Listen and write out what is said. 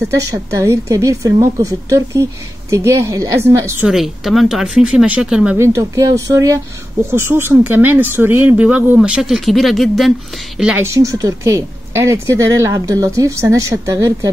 ستشهد تغيير كبير في الموقف التركي تجاه الأزمة السورية. طبعا انتوا عارفين في مشاكل ما بين تركيا وسوريا، وخصوصا كمان السوريين بيواجهوا مشاكل كبيرة جدا اللي عايشين في تركيا. قالت كده ليلى عبد اللطيف سنشهد تغيير كبير.